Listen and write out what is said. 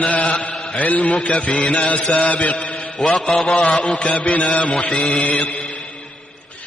علمك فينا سابق وقضاؤك بنا محيط.